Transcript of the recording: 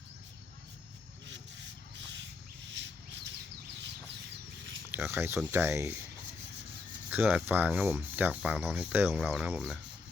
ก็ใครสนใจ เครื่องอัดฟางครับผมจากฟางทองแทรกเตอร์ของเรานะครับผมนะ